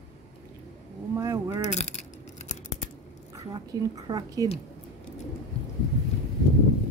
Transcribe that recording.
Oh my word. Cracking, cracking.